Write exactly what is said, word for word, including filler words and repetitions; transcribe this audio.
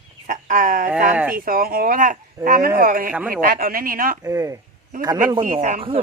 สอ่าสามสี่สองโอ้ถ้าถ้ามันออกให้ เออคันมันออก ให้ตัดเอานั่นนี่เนาะ เออ คันมันบ่หยอคือ